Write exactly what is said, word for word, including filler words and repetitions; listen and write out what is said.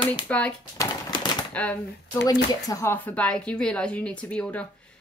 On each bag. Um, but when you get to half a bag, you realise you need to reorder.